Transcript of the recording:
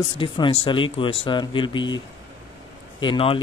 This differential equation will be a